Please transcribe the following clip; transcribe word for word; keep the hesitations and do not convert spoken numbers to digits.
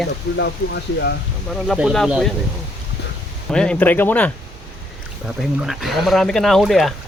Lapu-lapu nga siya. Parang lapu-lapu yan eh. Ayan, entrega mo na. Papahinga muna. Mukhang marami ka nahuli ah.